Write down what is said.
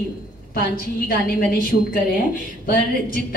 5-6 ही गाने मैंने शूट करे हैं, पर जितना।